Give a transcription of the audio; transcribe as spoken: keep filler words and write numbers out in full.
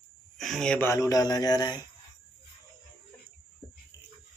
ये बालू डाला जा रहा है।